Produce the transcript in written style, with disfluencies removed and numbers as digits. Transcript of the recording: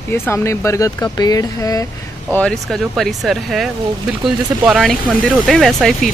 ये सामने बरगद का पेड़ है और इसका जो परिसर है वो बिल्कुल जैसे पौराणिक मंदिर होते हैं वैसा ही फील।